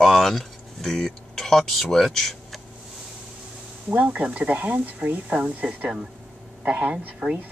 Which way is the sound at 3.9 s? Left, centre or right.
Right.